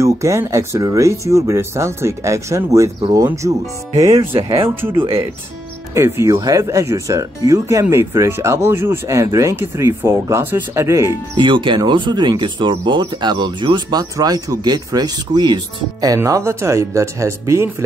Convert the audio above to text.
You can accelerate your peristaltic action with prune juice. Here's how to do it. If you have a juicer, you can make fresh apple juice and drink 3-4 glasses a day. You can also drink store-bought apple juice, but try to get fresh squeezed. Another type that has been